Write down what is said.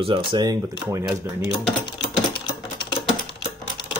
Without saying, but the coin has been annealed.